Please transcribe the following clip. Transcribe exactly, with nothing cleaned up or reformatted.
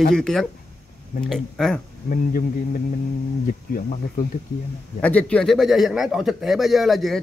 Dự kiến mình mình, à. Mình dùng cái mình mình dịch chuyển bằng cái phương thức kia. Dạ. À, dịch chuyển thì bây giờ hiện nay có thực tế bây giờ là dưới.